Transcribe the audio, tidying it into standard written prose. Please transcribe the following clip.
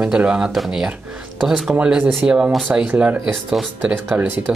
Lo van a atornillar. Entonces, como les decía, vamos a aislar estos tres cablecitos.